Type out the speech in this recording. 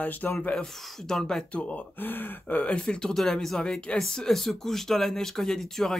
Dans le bateau. Elle fait le tour de la maison avec. Elle se couche dans la neige quand il y a des tueurs à